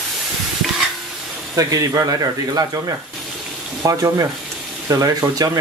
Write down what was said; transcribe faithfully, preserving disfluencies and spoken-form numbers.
再给里边来点这个辣椒面、花椒面，再来一勺姜面。